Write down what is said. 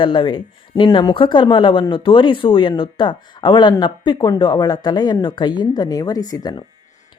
ಅಲ್ಲವೇ? ನಿನ್ನ ಮುಖಕಮಲವನ್ನು ತೋರಿಸು ಎನ್ನುತ್ತಾ ಅವಳನ್ನಪ್ಪಿಕೊಂಡು ಅವಳ ತಲೆಯನ್ನು ಕೈಯಿಂದ ನೇವರಿಸಿದನು.